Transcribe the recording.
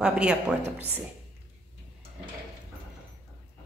Vou abrir a porta pra você.